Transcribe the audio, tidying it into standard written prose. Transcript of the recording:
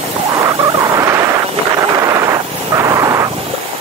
(no speech)